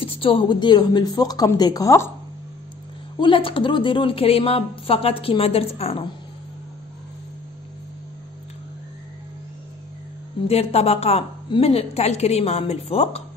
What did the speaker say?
تفتتوه وديروه من الفوق comme décor، ولا تقدروا ديروا الكريمة فقط كيما درت أنا. ندير طبقه من تاع الكريمة من الفوق.